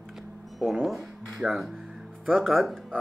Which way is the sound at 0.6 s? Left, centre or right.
Centre.